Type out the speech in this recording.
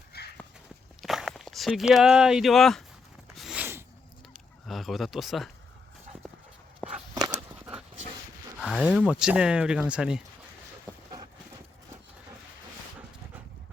슬기야, 이리 와. 아, 거기다 또 싸. 아유, 멋지네 우리 강산이.